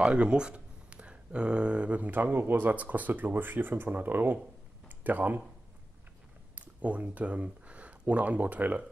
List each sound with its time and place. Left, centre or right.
0.0 s speech: right
4.8 s a sound: right
6.5 s speech: right